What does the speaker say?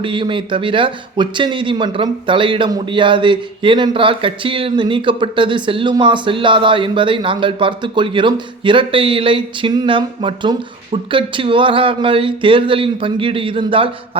முடியுமே தவிர உச்சநீதிமன்றம் தலையிட முடியாது. ஏனென்றால் கட்சியிலிருந்து நீக்கப்பட்டது செல்லுமா செல்லாதா என்பதை நாங்கள் பார்த்துக் கொள்கிறோம். இரட்டை இலை சின்னம் மற்றும் உட்கட்சி விவகாரங்களில் தேர்தலின் பங்கீடு இருந்தால்.